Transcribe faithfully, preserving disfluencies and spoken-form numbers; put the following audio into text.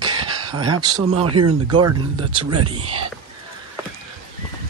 I have some out here in the garden that's ready.